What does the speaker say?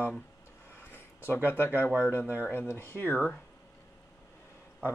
So I've got that guy wired in there, and then here I've